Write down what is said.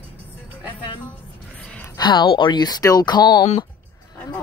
FM. How are you still calm? I'm